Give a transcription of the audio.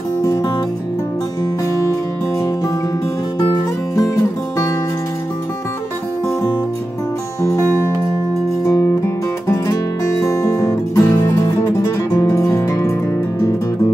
(no speech)